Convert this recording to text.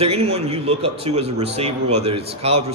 There anyone you look up to as a receiver, whether it's college